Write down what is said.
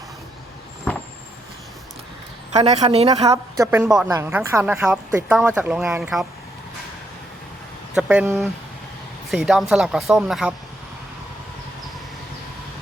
ภายในคันนี้นะครับ จะเป็นเบาะหนังทั้งคันนะครับ ติดตั้งมาจากโรงงานครับ จะเป็น สีดำสลับกับส้มนะครับ